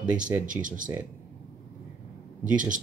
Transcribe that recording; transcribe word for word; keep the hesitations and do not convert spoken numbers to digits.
They said, Jesus said. Jesus.